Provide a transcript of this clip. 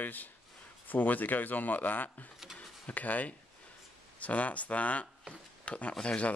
Goes forward, it goes on like that. Okay, so that's that. Put that with those other.